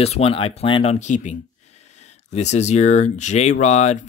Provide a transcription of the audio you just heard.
This one I planned on keeping. This is your J-Rod.